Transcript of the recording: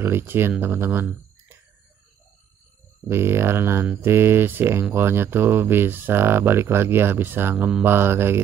Licin teman-teman, biar nanti si engkolnya tuh bisa balik lagi ya, bisa ngembal kayak.